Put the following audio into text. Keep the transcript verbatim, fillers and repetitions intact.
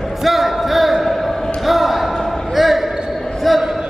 Side, ten, nine, eight, seven.